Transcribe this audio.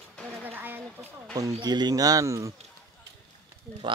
Penggilingan.